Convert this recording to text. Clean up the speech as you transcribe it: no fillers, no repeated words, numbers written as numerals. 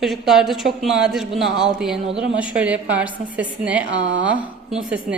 Çocuklarda çok nadir buna al diyen olur ama şöyle yaparsın, sesine A, bunun sesine.